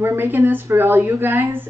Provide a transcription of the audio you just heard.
We're making this for all you guys.